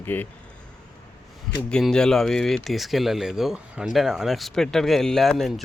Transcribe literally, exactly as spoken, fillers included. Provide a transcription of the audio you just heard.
గింజలు అవి ఇవి తీసుకెళ్ళలేదు. అంటే అన్ఎక్స్పెక్టెడ్గా వెళ్ళా నేను.